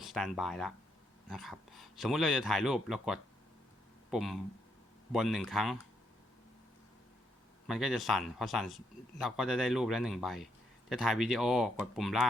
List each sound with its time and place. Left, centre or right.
0.0 s speech: centre
7.7 s speech: centre